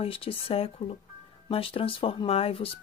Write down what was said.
Este século, mas transformai-vos.